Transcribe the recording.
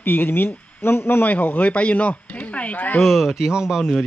ปีก็จะมีน้องน้อยเขาเคยไปอยู่เนาะ เคยไปเจ้า เออ ที่ห้องบ่าวเหนือ